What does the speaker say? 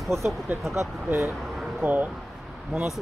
細くて高くて、こうものす